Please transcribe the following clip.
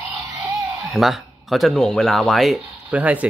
เห็นไหมเขาจะหน่วงเวลาไว้เพื่อให้เสียง